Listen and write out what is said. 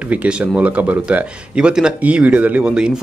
Notification ಮೂಲಕ ಬರುತ್ತೆ. ಇವತ್ತಿನ ಈ ವಿಡಿಯೋದಲ್ಲಿ ಒಂದು.